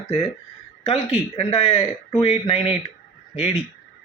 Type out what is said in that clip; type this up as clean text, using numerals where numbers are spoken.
அடுத்து கல்கி 2898 AD.